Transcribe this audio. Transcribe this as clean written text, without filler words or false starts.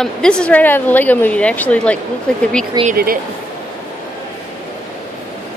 This is right out of the Lego movie. They actually look like they recreated it.